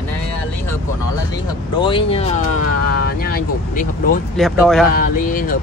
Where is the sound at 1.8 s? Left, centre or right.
Centre.